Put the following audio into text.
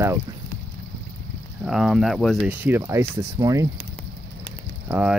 Out. That was a sheet of ice this morning.